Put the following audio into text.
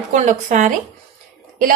ఒకసారి. ఇలా.